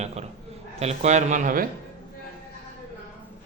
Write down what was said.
করো, তাহলে কয়ের মান হবে।